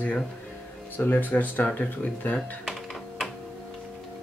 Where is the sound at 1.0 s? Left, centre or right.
Left.